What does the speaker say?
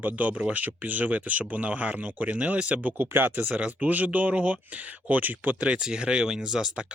Добрива, щоб підживити, щоб вона гарно укорінилася, бо купляти зараз дуже дорого. Хочуть по 30 гривень за стакан.